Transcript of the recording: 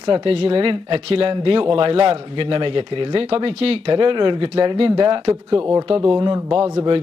Stratejilerin etkilendiği olaylar gündeme getirildi. Tabii ki terör örgütlerinin de tıpkı Orta Doğu'nun bazı